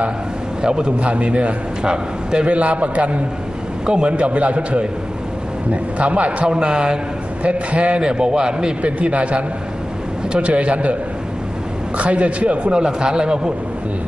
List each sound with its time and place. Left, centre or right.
0.6 s speech: centre
0.9 s a man's voice: right
3.8 s speech: right
4.2 s a man's voice: right
6.4 s speech: right
7.4 s a man's voice: right
8.0 s speech: right
8.8 s a man's voice: right
12.0 s a man's voice: right
12.7 s speech: right